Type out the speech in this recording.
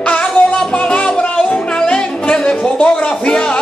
Hago la palabra una lente de fotografía.